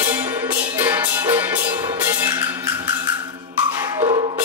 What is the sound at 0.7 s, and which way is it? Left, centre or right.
Music, centre.